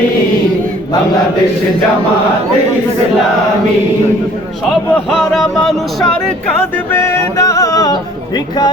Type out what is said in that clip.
বাংলাদেশ জামাতে ইসলামী। সব হারা মানুষ আর কাঁদবে না।